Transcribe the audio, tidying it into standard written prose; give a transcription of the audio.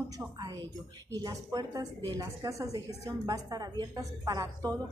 A ello y las puertas de las casas de gestión van a estar abiertas para todo.